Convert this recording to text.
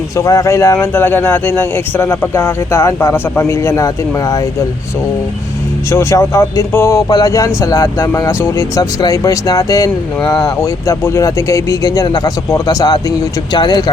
So kaya kailangan talaga natin ng extra na pagkakakitaan para sa pamilya natin, mga idol. So shout out din po pala dyan sa lahat ng mga solid subscribers natin, mga OFW natin kaibigan dyan na nakasuporta sa ating YouTube channel.